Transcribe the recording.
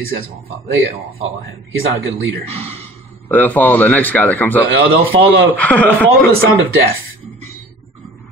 These guys won't follow. They won't follow him. He's not a good leader. They'll follow the next guy that comes up. No, they'll follow the sound of death.